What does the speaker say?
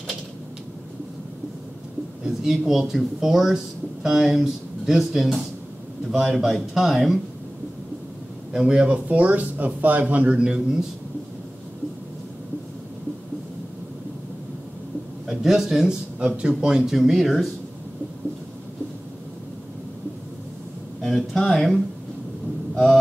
is equal to force times distance divided by time. And we have a force of 500 newtons, a distance of 2.2 meters, and a time